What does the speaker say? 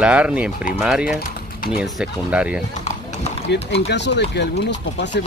Ni en primaria, ni en secundaria. Bien, en caso de que algunos papás se